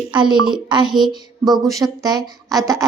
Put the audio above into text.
आलेली आहे, बघू शकताय. आता.